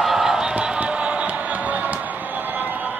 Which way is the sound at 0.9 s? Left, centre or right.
Right.